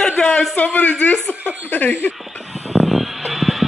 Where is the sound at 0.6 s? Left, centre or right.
Left.